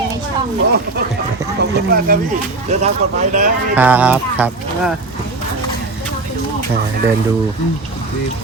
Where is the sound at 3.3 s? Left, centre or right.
Right.